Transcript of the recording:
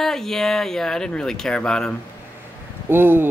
Yeah, I didn't really care about him. Ooh.